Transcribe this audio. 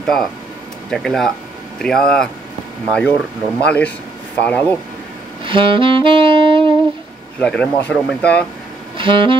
Ya que la triada mayor normal es fa la do. Si la queremos hacer aumentada,